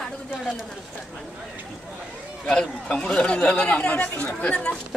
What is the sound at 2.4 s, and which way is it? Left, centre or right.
Speech, centre.